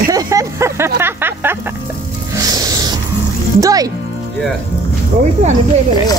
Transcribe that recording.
Doi! Yeah. But we plant the baby.